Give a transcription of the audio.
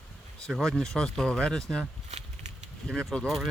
Сьогодні 6 вересня, і ми продовжуємо.